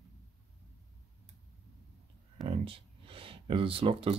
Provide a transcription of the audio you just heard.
And yeah, this lock does